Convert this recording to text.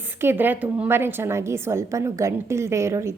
ಮಿಸ್ಕಿದ್ರೆ ತುಂಬಾ ಚೆನ್ನಾಗಿ ಸ್ವಲ್ಪನೂ ಗಂಟಿಲ್ಲದೆ ಇರೋ ರೀತಿ.